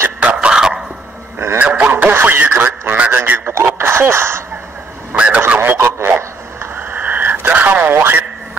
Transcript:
Ci tàpp xam ne bon bu mu fa yëg rek naka ngeeg bu ko ëpp fuuf, mais daf na mukk ak moom te xam waxit.